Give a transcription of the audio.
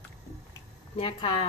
เนี่ยค่ะ